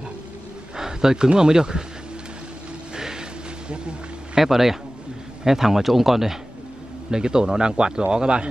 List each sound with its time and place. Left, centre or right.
0.7 s speech: centre
3.0 s a sound: centre
4.4 s speech: centre
7.1 s a man's voice: centre